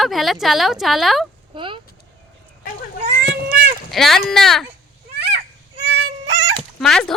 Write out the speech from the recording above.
ভেলা চালাও চালাও। রান্না মাছ।